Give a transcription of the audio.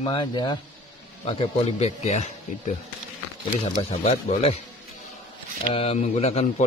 Aja pakai polybag ya gitu. Jadi sahabat-sahabat boleh menggunakan.